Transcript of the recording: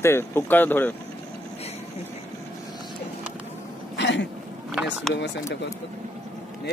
হুক্কা ধরে। স্লো মোশনটা করতো।